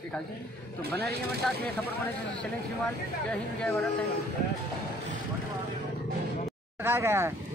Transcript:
तो बना रहिए हमारे साथ में खबर बने शैलेंद्र श्रीमाल। जय हिंद, जय भारत, thank you. कहा गया है।